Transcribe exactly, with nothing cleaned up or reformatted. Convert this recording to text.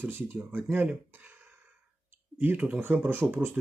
Сити отняли. И Тоттенхэм прошел просто.